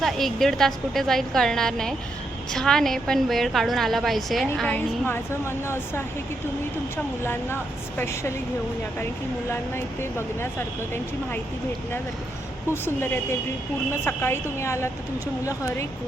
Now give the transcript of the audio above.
1-1.5 तास कुठे जाईल कळणार नाही. छान आहे, पण वेळ काढून आला पाहिजे. आणि guys, माझं म्हणणं असं आहे की तुम्ही तुमच्या मुलांना स्पेशली घेऊन या, कारण की मुलांना इथे बघण्यासारखं, त्यांची माहिती भेटण्यासारखं खूप सुंदर आहे ते. पूर्ण सकाळी तुम्ही आलात तर तुमची मुलं हर एक.